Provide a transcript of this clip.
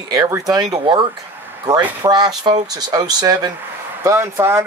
Everything to work. Great price, folks. It's 07 FunFinder.